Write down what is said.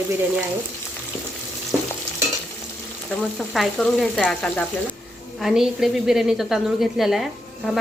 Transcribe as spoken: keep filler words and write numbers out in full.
बिर्याणी आहे. तर मस्त फ्राय करून घ्यायचा आहे हा कांदा आपल्याला. आणि इकडे मी बिर्याणीचा तांदूळ घेतलेला आहे. हा.